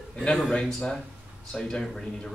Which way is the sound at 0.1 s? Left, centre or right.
Centre.